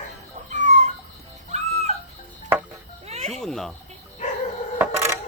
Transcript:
죽었나?